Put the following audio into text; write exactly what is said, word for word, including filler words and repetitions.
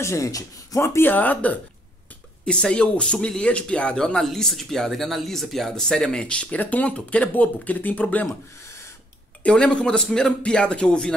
Gente. Foi uma piada. Isso aí é o sommelier de piada, é o analista de piada, ele analisa piada seriamente. Porque ele é tonto, porque ele é bobo, porque ele tem problema. Eu lembro que uma das primeiras piadas que eu ouvi na